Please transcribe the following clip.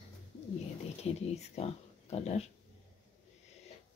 ये देखें जी इसका कलर।